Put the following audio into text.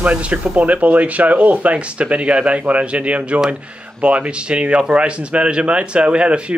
Main District Football Netball League show, all thanks to Bendigo Bank. My name's Jendee. I'm joined by Mitch Tinney, the operations manager, mate. So we had a few